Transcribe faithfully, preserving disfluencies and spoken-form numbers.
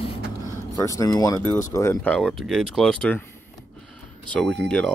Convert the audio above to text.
First thing we want to do is go ahead and power up the gauge cluster so we can get all